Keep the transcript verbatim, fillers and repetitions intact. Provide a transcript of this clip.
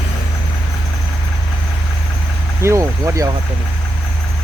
ฮีโน่หัวเดียวครับตัวนี้